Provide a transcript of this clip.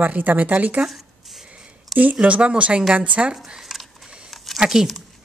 Barrita metálica y los vamos a enganchar aquí.